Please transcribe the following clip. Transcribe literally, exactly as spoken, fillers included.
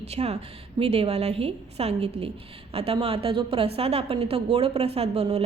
इच्छा मी देवालाही सांगितली. आता मग आता जो प्रसाद आपण इथं गोड प्रसाद बनवला.